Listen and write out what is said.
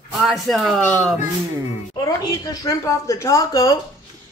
Awesome. Oh, don't eat the shrimp off the taco.